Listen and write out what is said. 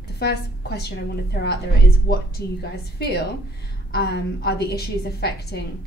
The first question I want to throw out there is, what do you guys feel are the issues affecting